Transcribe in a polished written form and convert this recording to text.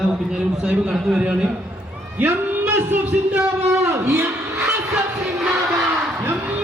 Kunhalikutty Sahib കടന്നു വരികയാണ്. MSF സിന്ദാബാദ്! MSF സിന്ദാബാദ്!